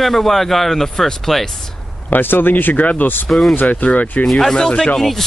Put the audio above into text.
Remember why I got it in the first place. I still think you should grab those spoons I threw at you and use them as a shovel. I still think you need to